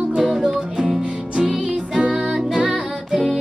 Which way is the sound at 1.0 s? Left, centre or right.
Right.